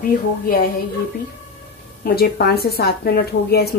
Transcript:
भी हो गया है, ये भी मुझे 5 से 7 मिनट हो गया इस।